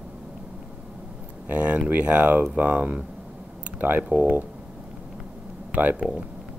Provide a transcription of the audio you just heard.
And we have dipole, dipole.